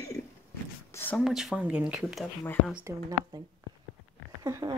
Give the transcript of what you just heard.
It's so much fun getting cooped up in my house doing nothing.